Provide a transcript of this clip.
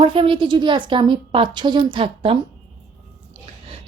আমার ফ্যামিলিতে যদি আজকে আমি 5-6 জন থাকতাম,